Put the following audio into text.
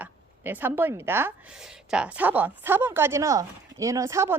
네, 3번입니다. 자, 4번. 4번까지는 얘는 4번.